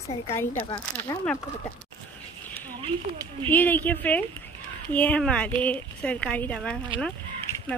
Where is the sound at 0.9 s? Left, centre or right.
Centre.